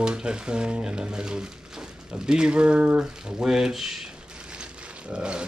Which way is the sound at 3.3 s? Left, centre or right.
Centre.